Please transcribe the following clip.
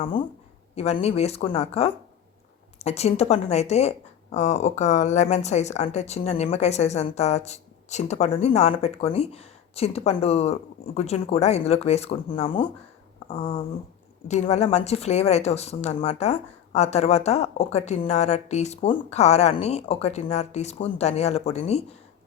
ఇవన్నీ వేసుకున్నాక చింతపండునైతే ఒక లెమన్ సైజ్ అంటే చిన్న నిమ్మకాయ సైజ్ అంత చింతపండుని నానబెట్టుకొని చింతపండు గుజ్జును కూడా ఇందులోకి వేసుకుంటున్నాము. దీనివల్ల మంచి ఫ్లేవర్ అయితే వస్తుందన్నమాట. ఆ తర్వాత 1.5 టీ స్పూన్ కారాన్ని, 1.5 టీ స్పూన్ ధనియాల పొడిని.